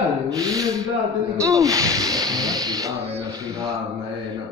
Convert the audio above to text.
سنگھار نہ اے، نہ۔